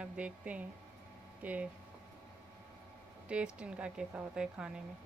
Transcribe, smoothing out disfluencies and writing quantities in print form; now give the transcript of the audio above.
अब देखते हैं कि टेस्ट इनका कैसा होता है खाने में।